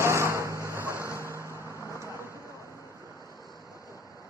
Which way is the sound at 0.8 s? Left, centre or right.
Left.